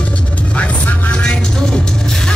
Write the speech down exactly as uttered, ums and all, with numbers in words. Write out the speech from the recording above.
Pagsama nine two.